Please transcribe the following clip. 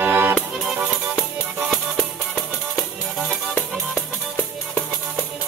(no speech)